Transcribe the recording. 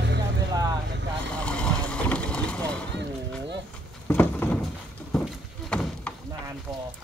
ระยะเวลาในการทำงานนี้ก็โอ้โห นานพอ